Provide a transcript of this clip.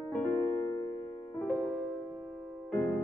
(no speech)